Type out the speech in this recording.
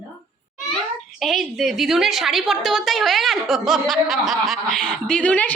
এই দিদুনের শাড়ি পরতে পরতেই হয়ে গেল। দিদুনের।